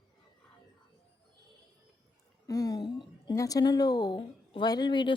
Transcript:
నా ఛానల్లో viral videos.